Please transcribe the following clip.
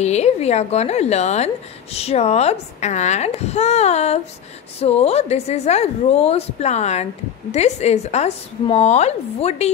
We are gonna learn shrubs and herbs. So this is a rose plant. This is a small woody